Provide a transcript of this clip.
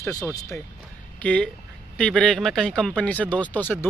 सोचते कि tea break में कहीं कंपनी से दोस्तों से दूर।